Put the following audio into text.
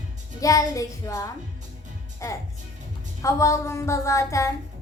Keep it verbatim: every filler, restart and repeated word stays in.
Geldik şu an. Evet. Havaalanında zaten.